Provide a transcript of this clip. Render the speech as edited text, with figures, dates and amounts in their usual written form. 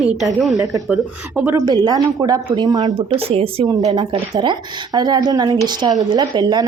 ನೀಟಾಗಿ ಉಂಡೆ ಕಟ್ಬೋದು. ಒಬ್ಬರು ಬೆಲ್ಲನೂ ಕೂಡ ಪುಡಿ ಮಾಡಿಬಿಟ್ಟು ಸೇರಿಸಿ ಉಂಡೆನ ಕಟ್ತಾರೆ, ಆದರೆ ಅದು ನನಗೆ ಇಷ್ಟ ಆಗೋದಿಲ್ಲ. ಬೆಲ್ಲನ.